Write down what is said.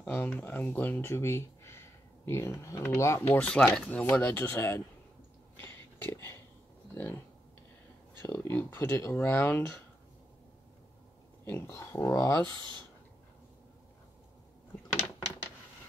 I'm going to be needing a lot more slack than what I just had. Okay, then, so you put it around and cross.